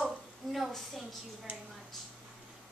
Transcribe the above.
Oh, no, thank you very much.